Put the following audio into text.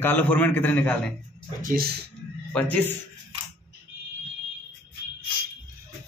कालो फोरमैन कितने निकालने? 25। 25।